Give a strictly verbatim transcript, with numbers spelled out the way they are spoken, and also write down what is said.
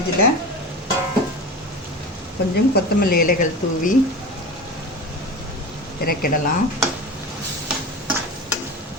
இதில் கொஞ்சம் கொத்தமல்லி இலைகள் தூவி இறக்கிடலாம்.